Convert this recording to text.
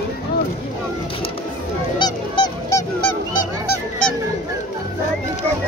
(no speech)